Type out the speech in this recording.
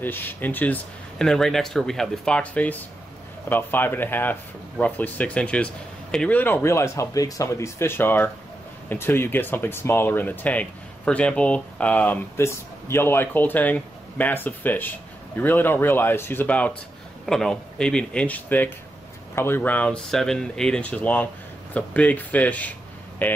Ish inches. And then right next to her we have the fox face, about 5.5, roughly 6 inches. And you really don't realize how big some of these fish are until you get something smaller in the tank. For example, this yellow eye kole tang, massive fish. You really don't realize she's about, I don't know, maybe an inch thick, probably around 7-8 inches long. It's a big fish.